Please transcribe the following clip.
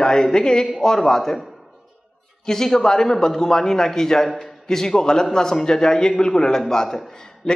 जाए। देखिए एक और बात है, किसी के बारे में बदगुमानी ना की जाए, किसी को गलत ना समझा जाए, ये एक बिल्कुल अलग बात है।